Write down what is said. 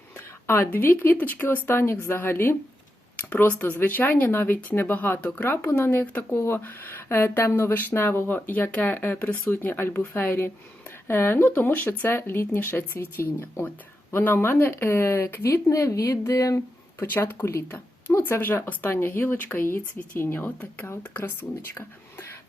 А дві квіточки останніх взагалі просто звичайні, навіть небагато крапу на них такого темно-вишневого, яке присутнє альбуфері. Ну, тому що це літніше цвітіння. От. Вона в мене квітне від початку літа. Ну, це вже остання гілочка її цвітіння. От така от красунечка.